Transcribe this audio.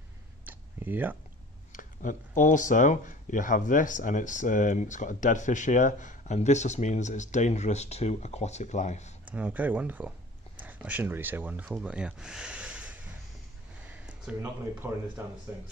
Yeah. And also, you have this, and it's got a dead fish here, and this just means it's dangerous to aquatic life. Okay, wonderful. I shouldn't really say wonderful, but yeah. So we're not going to be pouring this down the sink.